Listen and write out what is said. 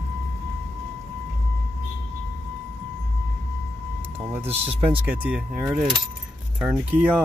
Don't let the suspense get to you. There it is. Turn the key on.